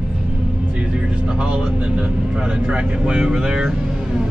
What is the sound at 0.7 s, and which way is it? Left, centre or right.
Speech, right.